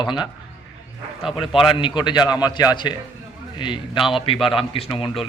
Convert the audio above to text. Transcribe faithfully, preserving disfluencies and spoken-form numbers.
ভাঙা। তারপরে পাড়ার নিকটে যারা আমার চেয়ে আছে, এই দামাপি বা রামকৃষ্ণ মণ্ডল।